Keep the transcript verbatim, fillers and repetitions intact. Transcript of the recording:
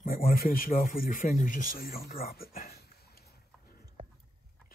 Might wanna finish it off with your fingers just so you don't drop it.